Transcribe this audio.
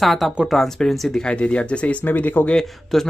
साथ आपको ट्रांसपेरेंसी दिखाई दे रही है। आप जैसे इसमें भी देखोगे तो इसमें।